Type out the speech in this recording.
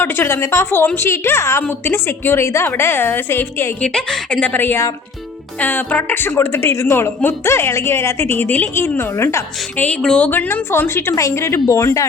ഒട്ടിച്ചു കൊടുത്താൽ മതി. അപ്പോൾ ആ ഫോം ഷീറ്റ് ആ മുത്തിനെ സെക്യൂർ ചെയ്ത് അവിടെ സേഫ്റ്റി ആക്കിയിട്ട് എന്താ പറയുക, പ്രൊട്ടക്ഷൻ കൊടുത്തിട്ട് ഇരുന്നോളും. മുത്ത് ഇളകി വരാത്ത രീതിയിൽ ഇരുന്നോളും കേട്ടോ. ഈ ഗ്ലൂ ഗണ്ണും ഫോം ഷീറ്റും ഭയങ്കര ഒരു ബോണ്ടാണ്.